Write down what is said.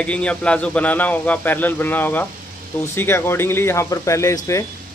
Lagging या palazzo बनाना होगा, parallel बनाना होगा, तो उसी के अकॉर्डिंगली यहाँ पर पहले इस पर।